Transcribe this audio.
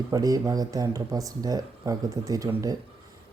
പടി ഭാഗത്തെ അണ്ടർപാസിന്റെ ഭാഗത്തെത്തിയിട്ടുണ്ട്.